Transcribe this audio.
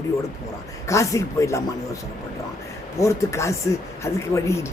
முடிவோடு போகிறான். காசிக்கு போயிடலாமான்னு யோசனை பண்ணுறான். போகிறதுக்கு காசு, அதுக்கு வழி இல்லை.